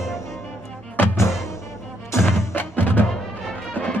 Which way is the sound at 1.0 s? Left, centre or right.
Left.